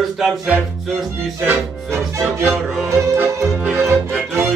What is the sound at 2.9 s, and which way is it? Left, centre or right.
Music, right.